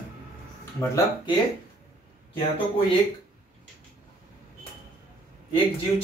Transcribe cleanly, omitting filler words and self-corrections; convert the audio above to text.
મતલબ કે ક્યાં તો કોઈ એક જીવ.